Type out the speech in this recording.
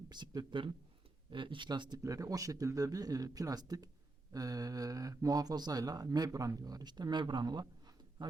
Bisikletlerin iç lastikleri o şekilde bir plastik muhafazayla, membran diyorlar işte, membranla.